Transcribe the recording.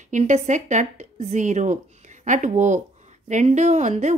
Intersect at 0 at O. ரெண்டும் வந்து.